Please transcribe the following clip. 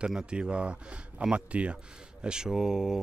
Alternativa a Mattia. Adesso